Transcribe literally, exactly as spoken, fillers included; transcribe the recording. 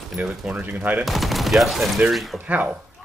Any other corners you can hide in? Yes, and there you go. How?